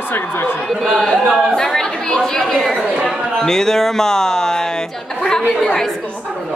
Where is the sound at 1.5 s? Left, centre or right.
Centre.